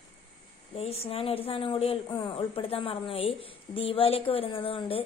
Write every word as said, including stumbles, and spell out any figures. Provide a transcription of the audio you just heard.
Guys, ഞാൻ ഒരു സാധനം കൂടി ഉൾപ്പെടുത്താൻ മറന്നുപോയി. ദീപാവലിയൊക്കെ വരുന്നത് കൊണ്ട്.